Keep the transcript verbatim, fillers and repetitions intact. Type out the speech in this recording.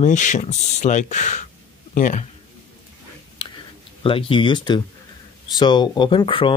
Animations like, yeah, like you used to. So open Chrome.